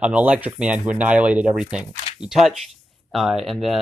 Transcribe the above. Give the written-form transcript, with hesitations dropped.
An electric man who annihilated everything he touched. And then.